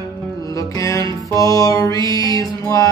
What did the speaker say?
Looking for a reason why.